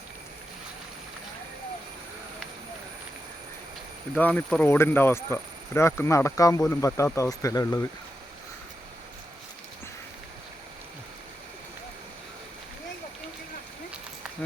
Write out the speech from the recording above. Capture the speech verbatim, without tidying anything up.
ഇതാണിപ്പോൾ റോഡിന്റെ അവസ്ഥ. ഒരാൾക്ക് നടക്കാൻ പോലും പറ്റാത്ത അവസ്ഥയിലാണ് ഉള്ളത്.